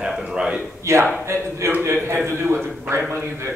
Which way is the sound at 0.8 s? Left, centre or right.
Right.